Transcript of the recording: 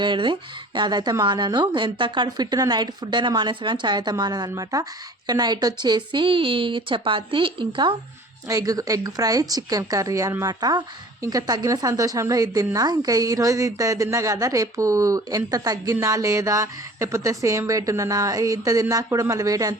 అదైతే మానను. ఎంత కాడ fit night food అయినా మానేస్తా కానీ చాయ్ అయితే మానను అనమాట. ఇక నైట్ వచ్చేసి చపాతి ఇంకా egg fry, chicken curry అనమాట. ఇంకా తగ్గిన సంతోషంలో ఇది తిన్నా. ఇంకా ఈరోజు ఇంత తిన్నా కదా, రేపు ఎంత తగ్గినా లేదా లేకపోతే సేమ్ వెయిట్ ఉన్నానా, ఇంత తిన్నా కూడా మళ్ళీ వెయిట్ ఎంత.